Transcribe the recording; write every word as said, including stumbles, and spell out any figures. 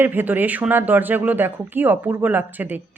এর ভেতরে সোনার দরজাগুলো দেখো কি অপূর্ব লাগছে দেখতে।